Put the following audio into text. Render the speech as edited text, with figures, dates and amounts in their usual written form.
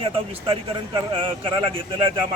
आता विस्तारीकरण करायला घेतलेलं आहे. त्या.